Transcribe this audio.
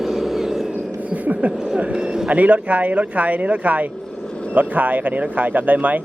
อันนี้รถใครรถใครอันนี้รถใคร รถใครคันนี้รถใครจำได้ไหม